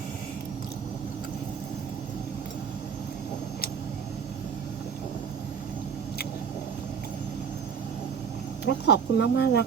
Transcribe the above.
ก็ขอบคุณมากๆนะ